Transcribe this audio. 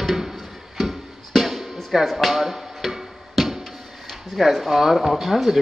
This guy's odd. This guy's odd, all kinds of